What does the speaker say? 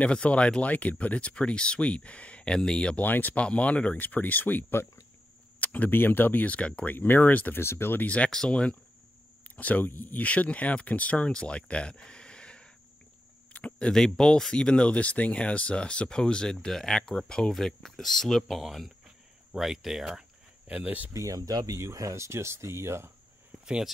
Never thought I'd like it, but it's pretty sweet. And the blind spot monitoring is pretty sweet. But the BMW's got great mirrors. The visibility's excellent. So you shouldn't have concerns like that. They both, even though this thing has a supposed Akrapovic slip-on right there, and this BMW has just the fancy